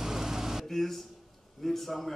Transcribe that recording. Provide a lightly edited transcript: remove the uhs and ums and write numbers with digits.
Peace need somewhere.